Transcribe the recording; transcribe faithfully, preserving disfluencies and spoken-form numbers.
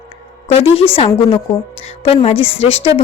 कधीही सांगू नको, पण माझी श्रेष्ठ.